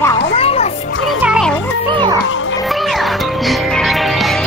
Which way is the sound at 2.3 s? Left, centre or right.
Left.